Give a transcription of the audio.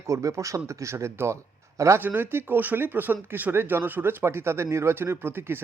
করবে প্রশান্ত কিশোরের দল। রাজনৈতিক কৌশলী প্রশান্ত কিশোরের জনসুরাজ পার্টি তাদের নির্বাচনী প্রতীক হিসেবে।